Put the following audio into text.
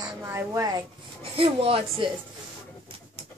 My way. And watch this.